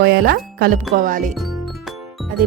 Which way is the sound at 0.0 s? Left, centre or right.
Right.